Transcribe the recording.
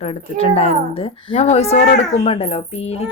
എടുത്തിട്ടുണ്ടായിരുന്നത്. ഞാൻ voice over എടുക്കുമ്പോൾ ഉണ്ടല്ലോ പീലി.